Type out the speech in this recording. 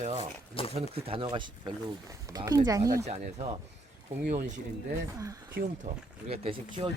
근데 저는 그 단어가 별로 마음에 keeping장이? 와닿지 않아서 공유온실인데 키움터 우리가 대신 키워.